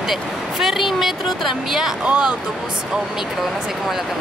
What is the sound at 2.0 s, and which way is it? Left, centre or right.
Speech, centre.